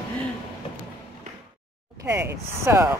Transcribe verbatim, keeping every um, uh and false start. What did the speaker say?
Okay, so.